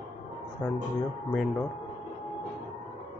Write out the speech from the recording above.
Front view, main door.